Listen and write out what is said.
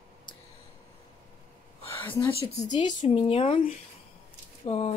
Значит, здесь у меня